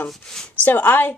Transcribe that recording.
So I